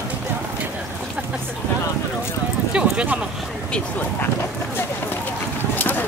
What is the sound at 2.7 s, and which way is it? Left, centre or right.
Clip-clop, centre.